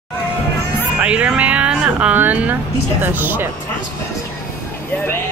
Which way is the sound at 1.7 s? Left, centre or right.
Centre.